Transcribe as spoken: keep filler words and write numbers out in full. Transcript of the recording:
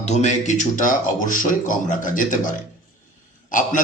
মাধ্যমে কিছুটা অবশ্যই কম রাখা যেতে পারে। আপনার।